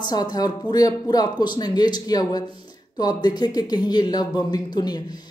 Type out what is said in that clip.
साथ है और पूरे पूरा आपको उसने एंगेज किया हुआ है, तो आप देखें कि कहीं ये लव बॉम्बिंग तो नहीं है।